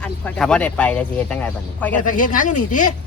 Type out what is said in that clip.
อันข่อยก็ ถ้าบ่ได้ไปแล้วสิเฮ็ดจังไดบัดนี้ ข่อยก็ ไปเฮ็ดงานอยู่นี่ติ